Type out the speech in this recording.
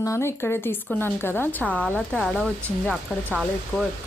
ఇక్కడే తీసుకున్నాను కదా, చాలా తేడా వచ్చింది. అక్కడ చాలా ఎక్కువ.